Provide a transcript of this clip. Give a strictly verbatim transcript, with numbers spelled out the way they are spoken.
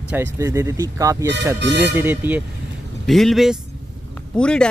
अच्छा स्पेस दे देती है, काफ़ी अच्छा व्हील बेस दे देती है। व्हील बेस पूरी।